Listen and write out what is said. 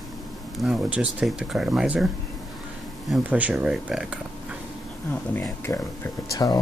Now we'll just take the cartomizer and push it right back up. Oh, let me grab a paper towel.